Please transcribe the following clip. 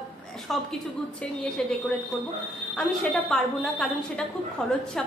সব কিছু গুছিয়ে নিয়ে এসে ডেকোরেট করব, আমি সেটা পারবো না, কারণ সেটা খুব খরচ।